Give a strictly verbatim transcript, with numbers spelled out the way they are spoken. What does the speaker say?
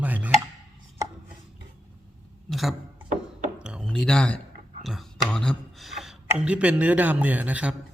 ใหม่ไหม นะครับ องค์นี้ได้ ต่อนะครับ องค์ที่เป็นเนื้อดำเนี่ยนะครับ